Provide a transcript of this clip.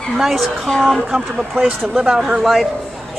Nice, calm, comfortable place to live out her life.